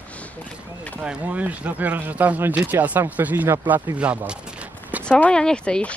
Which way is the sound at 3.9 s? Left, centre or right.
Centre.